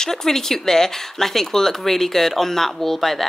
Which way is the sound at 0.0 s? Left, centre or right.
Centre.